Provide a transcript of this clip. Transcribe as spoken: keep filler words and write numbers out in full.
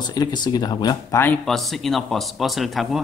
이렇게 쓰기도 하고요. By bus, in a bus, 버스를 타고.